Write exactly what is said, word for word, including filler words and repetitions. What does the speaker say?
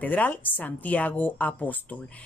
Catedral Santiago Apóstol.